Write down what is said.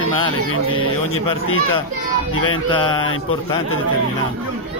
Male, quindi ogni partita diventa importante e determinante.